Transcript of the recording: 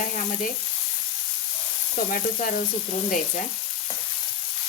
ह्यामध्ये टोमॅटोचा रस उतरून द्यायचा आहे.